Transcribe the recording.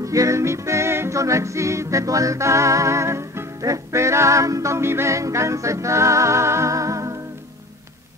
Si en mi pecho no existe tu altar, esperando mi venganza está.